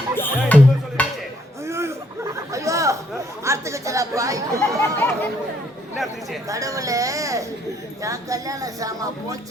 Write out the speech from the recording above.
ஐயோ, அர்த்தக்கச்சரா பாய். என்ன அர்த்தம்? கடவுளே, என் கல்யாண சாமா போச்சு.